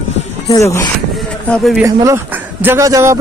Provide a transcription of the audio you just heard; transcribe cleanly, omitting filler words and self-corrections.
ये देखो यहाँ पे भी है, मतलब जगह जगह।